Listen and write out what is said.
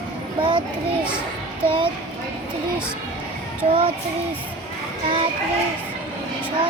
32, 33, 34, 35.